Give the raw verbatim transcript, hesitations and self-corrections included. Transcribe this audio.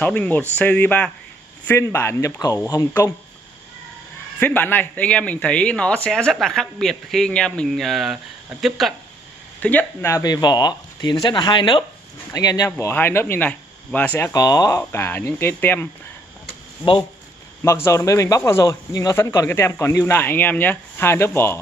Sáu không một series ba phiên bản nhập khẩu Hồng Kông. Phiên bản này thì anh em mình thấy nó sẽ rất là khác biệt khi anh em mình uh, tiếp cận. Thứ nhất là về vỏ thì nó sẽ là hai lớp anh em nhé, vỏ hai lớp như này và sẽ có cả những cái tem bâu. Mặc dù là bên mình bóc ra rồi nhưng nó vẫn còn cái tem còn lưu lại anh em nhé. Hai lớp vỏ.